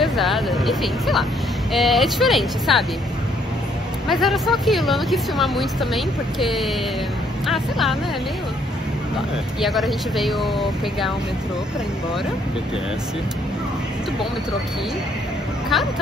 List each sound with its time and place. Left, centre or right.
0.0 s speech: centre
4.1 s speech: centre
9.6 s speech: centre
15.7 s speech: centre